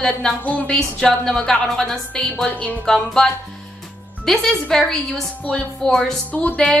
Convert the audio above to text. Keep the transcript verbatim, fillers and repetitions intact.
Ng home-based job na magkakaroon ka ng stable income. But this is very useful for students.